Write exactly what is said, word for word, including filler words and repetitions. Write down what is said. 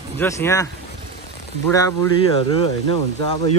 जस यहाँ बुढाबुढीहरू होइन हुन्छ। अब यो।